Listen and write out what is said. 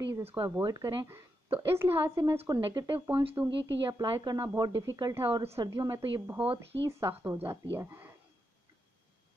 Please इसको avoid करें। तो इस लिहाज से मैं इसको नेगेटिव पॉइंट्स दूंगी कि ये अप्लाई करना बहुत डिफ़िकल्ट है और सर्दियों में तो ये बहुत ही सख्त हो जाती है।